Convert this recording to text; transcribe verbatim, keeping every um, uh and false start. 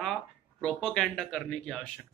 Propaganda करने की आवश्यकता।